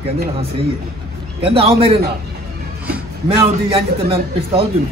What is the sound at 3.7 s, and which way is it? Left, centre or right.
Speech, right.